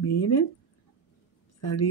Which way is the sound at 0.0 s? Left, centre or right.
Left.